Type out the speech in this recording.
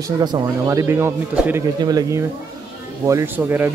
का सामान है। हमारी बेगम अपनी तस्वीरें खींचने में लगी हुई हैं, वॉलेट्स वगैरह।